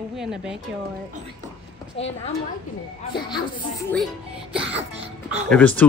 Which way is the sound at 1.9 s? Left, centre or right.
Left.